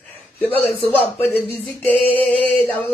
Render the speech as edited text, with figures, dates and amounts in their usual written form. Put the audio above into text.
Je vais recevoir un peu de visite.